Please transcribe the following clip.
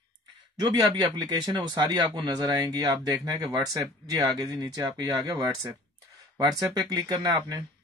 जो भी आपकी एप्लीकेशन है वो सारी आपको नजर आएंगी। आप देखना है कि व्हाट्सएप जी आगे जी नीचे आपके ये आ गया व्हाट्सएप। व्हाट्सएप पे क्लिक करना है आपने।